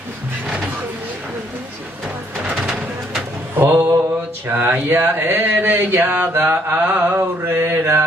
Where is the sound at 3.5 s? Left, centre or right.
Right.